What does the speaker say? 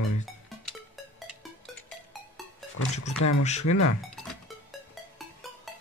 Короче, крутая машина.